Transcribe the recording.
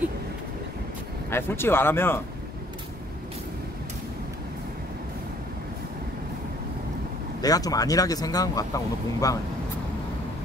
아니, 솔직히 말하면 내가 좀 안일하게 생각한 것 같다, 오늘 공방을.